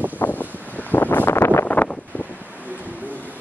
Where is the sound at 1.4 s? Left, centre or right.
Left.